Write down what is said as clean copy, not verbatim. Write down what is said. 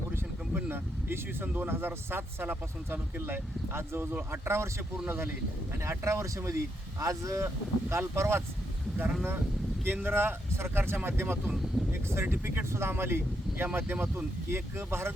Corporation कंपनीनं इसवी सन 2007 सालापासून चालू केलेलं आहे. आज जवळजवळ 18 वर्षे पूर्ण झाली आणि 18 वर्षामध्ये आज काल परवाच, कारण केंद्र सरकारच्या माध्यमातून एक सर्टिफिकेटसुद्धा आम्हाला या माध्यमातून की एक भारत.